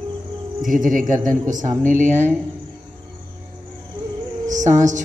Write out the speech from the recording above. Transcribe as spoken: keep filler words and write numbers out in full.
धीरे धीरे गर्दन को सामने ले आए। सांस।